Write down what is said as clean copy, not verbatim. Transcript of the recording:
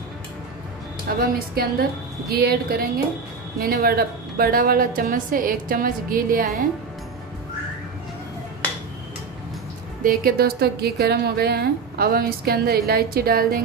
अब हम इसके अंदर घी ऐड करेंगे। मैंने बड़ा वाला चम्मच से 1 चम्मच घी लिया है। देखिए दोस्तों, घी गर्म हो गया है। अब हम इसके अंदर इलायची डाल देंगे।